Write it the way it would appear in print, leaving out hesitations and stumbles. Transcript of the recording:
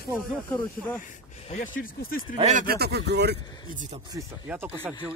Ползет, короче, да? А я ж через кусты стреляю. А этот мне такой говорит, иди там чисто. Я только сам делал.